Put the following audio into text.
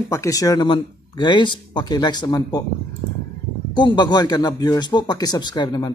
Paki-share naman guys, paki-like naman po. Kung baguhan ka na viewers po, paki-subscribe naman.